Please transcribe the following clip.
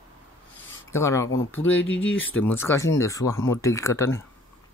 だからこのプレリリースって難しいんですわ。持っていき方ね。